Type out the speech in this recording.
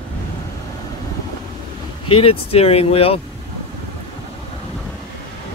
Heated steering wheel.